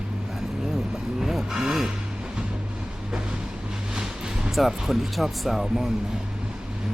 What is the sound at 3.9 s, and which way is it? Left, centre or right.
Vehicle, centre.